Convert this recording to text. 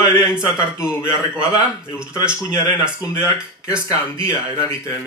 Ere aintzat hartu beharrekoa da, ultraeskuinaren hazkundeak kezka handia eragiten.